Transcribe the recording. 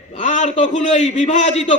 আর কখনোই বিভাজিত।